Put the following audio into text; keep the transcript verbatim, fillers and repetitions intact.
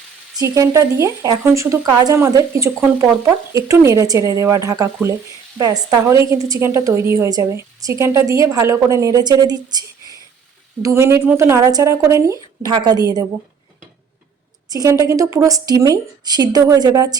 চিকেনটা দিয়ে এখন শুধু কাজ আমাদের কিছুক্ষণ পর পর একটু নেড়ে চেড়ে দেওয়া ঢাকা খুলে, ব্যাস তাহলেই কিন্তু চিকেনটা তৈরি হয়ে যাবে। চিকেনটা দিয়ে ভালো করে নেড়ে চেড়ে দিচ্ছি, দু মিনিট মতো নাড়াচাড়া করে নিয়ে ঢাকা দিয়ে দেবো। চিকেনটা কিন্তু পুরো স্টিমেই সিদ্ধ হয়ে যাবে। আর।